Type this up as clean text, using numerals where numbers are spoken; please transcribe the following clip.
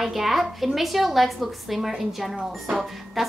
Gap. It makes your legs look slimmer in general, so that's